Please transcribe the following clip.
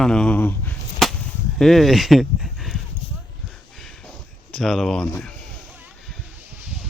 ఏ చాలా బాగుంది.